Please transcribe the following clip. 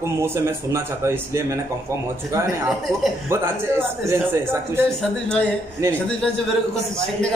मुंह से मैं सुनना चाहता हूँ, इसलिए मैंने कंफर्म हो चुका है। नहीं, आपको बहुत अच्छे एक्सपीरियंस है, ऐसा कुछ। सतीश भाई है। नहीं। सतीश भाई से मेरे को कुछ सीखने का।